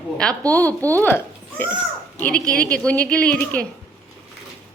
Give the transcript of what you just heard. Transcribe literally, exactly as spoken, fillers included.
ആ പൂവ് പൂവ്. ഇരിക്കെ ഇരിക്കെ കുഞ്ഞിക്കിളി ഇരിക്കെ.